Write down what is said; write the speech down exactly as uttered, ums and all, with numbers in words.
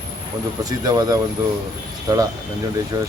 ಒಂದು ಪ್ರಸಿದ್ಧವಾದ ಒಂದು ಸ್ಥಳ ನಂಜುಂಡೇಶ್ವರ.